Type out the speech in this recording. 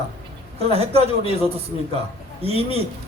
그러나 핵가족을 위해서 어떻습니까? 이미